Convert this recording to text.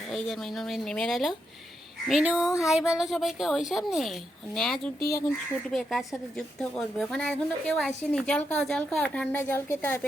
এই যে মিনু নেমে গেল। মিনু হাই বলো সবাইকে। ওইসব নেই, ন্যাজ উঠিয়ে এখন ছুটবে, কার সাথে যুদ্ধ করবে। ওখানে এখনো কেউ আসেনি। জল খাও, জল খাও, ঠান্ডা জল খেতে হবে।